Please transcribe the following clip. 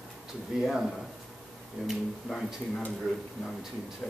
to Vienna in 1900, 1910.